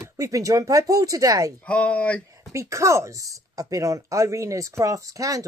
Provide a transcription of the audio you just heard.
We've been joined by Paul today. Hi. Because I've been on Irina's Crafts Candle.